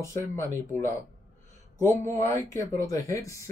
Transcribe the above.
Ser manipulado. Cómo hay que protegerse.